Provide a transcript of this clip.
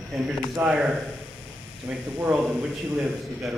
and her desire to make the world in which she lives a better